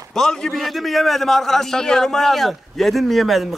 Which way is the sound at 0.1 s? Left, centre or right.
Centre.